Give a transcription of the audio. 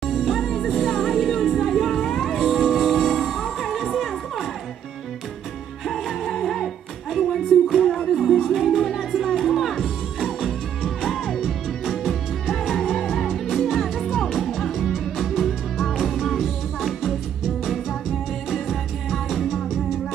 My name's Estelle. How you doing tonight? You all right? Okay, let's see hands. Come on. Hey, hey, hey, hey. Everyone too cool out this bitch. We ain't doing that tonight. Come on. Hey, hey, hey, hey, hey, hey. Let me see your hands. Let's go. I wear my hair like this because I can. I do my thing like.